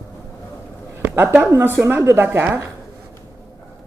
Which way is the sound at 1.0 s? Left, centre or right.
Right.